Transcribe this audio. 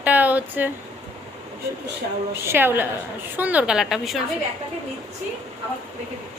এটা হচ্ছে শ্যাওলা, সুন্দর কালারটা ভীষণ। আমি ব্যাগটাকে নিচ্ছি, আবার রেখে দিচ্ছি।